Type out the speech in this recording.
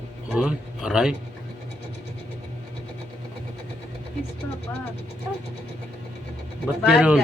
Oh, aray. Kiss Papa. Ba't gano'n?